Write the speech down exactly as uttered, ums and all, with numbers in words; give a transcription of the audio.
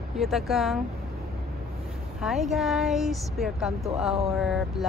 Yutakang. Hi guys! Welcome to our vlog.